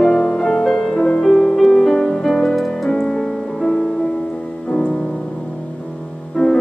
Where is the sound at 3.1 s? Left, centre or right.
Centre.